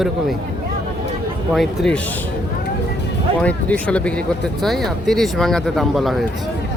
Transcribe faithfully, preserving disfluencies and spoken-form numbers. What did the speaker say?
এরকমই পঁয়ত্রিশ, পঁয়ত্রিশ হলে বিক্রি করতে চাই, আর তিরিশ ভাঙাতে দাম বলা হয়েছে।